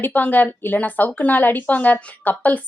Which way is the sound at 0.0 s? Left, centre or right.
Left.